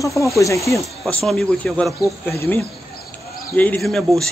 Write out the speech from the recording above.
Só falar uma coisinha aqui, passou um amigo aqui agora há pouco, perto de mim, e aí ele viu minha bolsinha.